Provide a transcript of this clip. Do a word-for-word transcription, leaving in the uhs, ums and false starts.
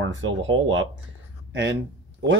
And fill the hole up, and oil.